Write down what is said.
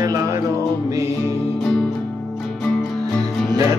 Light on me. Let